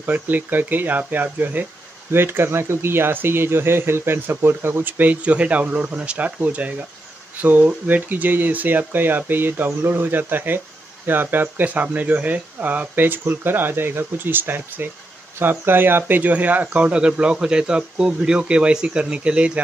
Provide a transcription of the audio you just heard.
पर क्लिक करके यहाँ पे आप जो है वेट करना, क्योंकि यहाँ से ये जो है help and support का कुछ पेज जो है डाउनलोड होना स्टार्ट हो जाएगा। सो वेट कीजिए, जैसे आपका यहाँ पे ये डाउनलोड हो जाता है, यहाँ पे आपके सामने जो है पेज खुलकर आ जाएगा कुछ इस टाइप से। तो आपका यहाँ पे जो है अकाउंट अगर ब्लॉक हो जाए तो आपको वीडियो KYC करने के लिए।